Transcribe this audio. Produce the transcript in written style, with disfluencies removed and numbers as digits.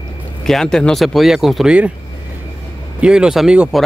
Que antes no se podía construir. Y hoy los amigos por